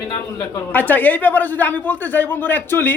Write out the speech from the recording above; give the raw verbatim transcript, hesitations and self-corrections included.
নাম উল্লেখ করবো না। আচ্ছা, এই ব্যাপারে যদি আমি বলতে চাই বন্ধুরা, অ্যাকচুয়ালি।